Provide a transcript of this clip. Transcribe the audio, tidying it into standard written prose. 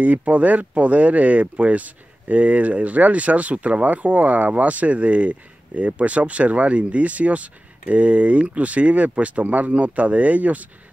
Y poder realizar su trabajo a base de pues observar indicios, inclusive pues tomar nota de ellos.